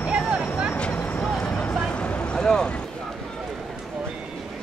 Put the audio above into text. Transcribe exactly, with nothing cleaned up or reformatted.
E allora qua sono, non vai. Allora.